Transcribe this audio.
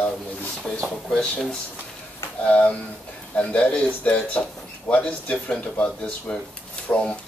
Maybe space for questions. And that is that what is different about this work from